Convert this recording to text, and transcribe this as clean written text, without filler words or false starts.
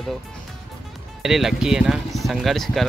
तो मेरी लकी है ना, संघर्ष कर।